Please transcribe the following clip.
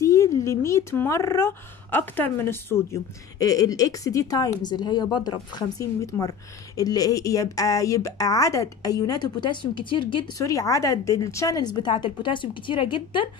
ل 100 مرة أكتر من الصوديوم. ال X دي times، اللي هي بضرب في 50 100 مرة، اللي يبقى عدد ايونات البوتاسيوم كتير جدا، sorry، عدد ال channels بتاعه البوتاسيوم كتيرة جدا.